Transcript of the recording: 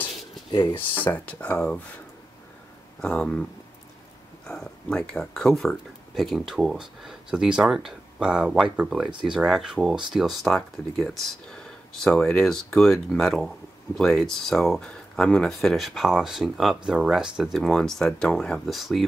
A set of like Covrt picking tools. So these aren't wiper blades. These are actual steel stock that he gets. So it is good metal blades. So I'm going to finish polishing up the rest of the ones that don't have the sleeve.